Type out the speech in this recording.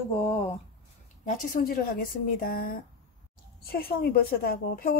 그리고 야채 손질을 하겠습니다. 새송이 버섯하고 표고.